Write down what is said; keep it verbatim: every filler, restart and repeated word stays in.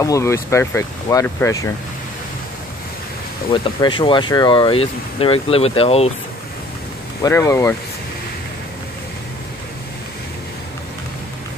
Will be perfect water pressure with the pressure washer or just directly with the hose, whatever works.